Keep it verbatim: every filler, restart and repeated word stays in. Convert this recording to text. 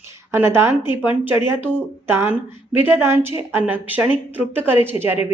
અન્નદાનથી પણ ચડિયાતું દાન વિદ્યાદાન છે. અન્ન ક્ષણિક તૃપ્ત કરે છે, જ્યારે.